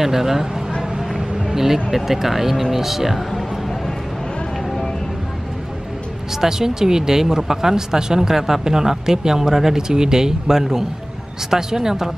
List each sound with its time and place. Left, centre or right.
0.0 s speech: centre
1.5 s speech: centre
6.4 s speech: centre